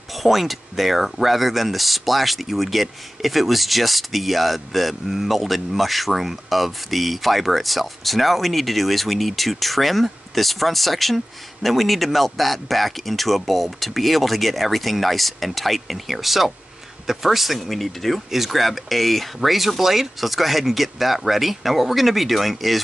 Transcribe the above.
point there rather than the splash that you would get if it was just the molded mushroom of the fiber itself. So now what we need to do is we need to trim this front section, and then we need to melt that back into a bulb to be able to get everything nice and tight in here. So the first thing we need to do is grab a razor blade. So let's go ahead and get that ready. Now what we're going to be doing is